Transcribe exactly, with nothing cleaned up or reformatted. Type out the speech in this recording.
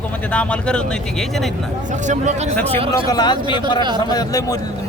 म्हणजे आम्हाला गरज नाही, ते घ्यायचे नाहीत ना. सक्षम लोकांनी सक्षम लोकांना आज बी मराठा समाजात लय मोदी.